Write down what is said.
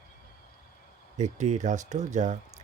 একটি রাষ্ট্র যা